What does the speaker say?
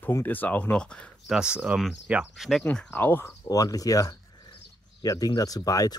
Punkt ist auch noch, dass ja, Schnecken auch ordentlich ihr Ding dazu beitun.